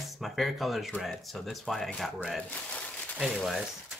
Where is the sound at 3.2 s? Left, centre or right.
Centre.